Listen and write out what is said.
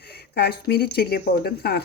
Kashmiri chilli പൗഡറും.